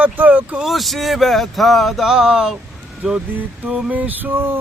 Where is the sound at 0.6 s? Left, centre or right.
Centre.